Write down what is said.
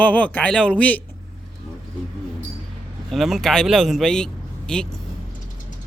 พ่อ ไกลแล้วลูกพี่ อันนั้นมันไกลไปแล้ว ขึ้นไปอีก อีก